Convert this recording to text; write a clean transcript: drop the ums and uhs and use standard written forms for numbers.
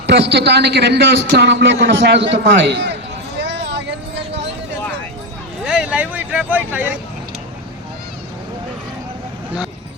ప్రస్తుతానికి రెండో స్థానంలో కొనసాగుతున్నాయి.